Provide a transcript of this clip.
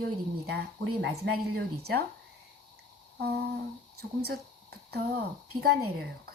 일요일입니다. 올해 마지막 일요일이죠. 조금 전부터 비가 내려요.